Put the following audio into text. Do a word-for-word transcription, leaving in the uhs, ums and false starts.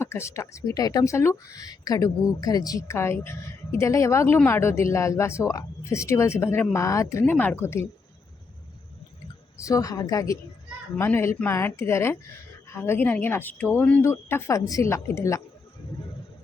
ಕಷ್ಟ. ಸ್ವೀಟ್ ಐಟಮ್ಸಲ್ಲೂ ಕಡುಬು, ಕರ್ಜಿಕಾಯಿ ಇದೆಲ್ಲ ಯಾವಾಗಲೂ ಮಾಡೋದಿಲ್ಲ ಅಲ್ವಾ? ಸೊ ಫೆಸ್ಟಿವಲ್ಸ್ ಬಂದರೆ ಮಾತ್ರನೇ ಮಾಡ್ಕೋತೀವಿ. ಸೊ ಹಾಗಾಗಿ ಅಮ್ಮನೂ ಹೆಲ್ಪ್ ಮಾಡ್ತಿದ್ದಾರೆ. ಹಾಗಾಗಿ ನನಗೇನು ಅಷ್ಟೊಂದು ಟಫ್ ಅನಿಸಿಲ್ಲ ಇದೆಲ್ಲ.